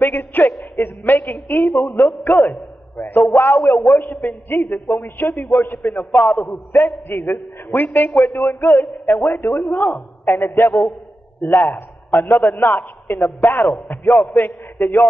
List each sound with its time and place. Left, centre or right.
0.0 s a man's voice: left